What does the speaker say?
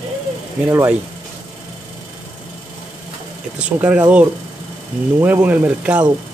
Míralo ahí. Este es un cargador nuevo en el mercado.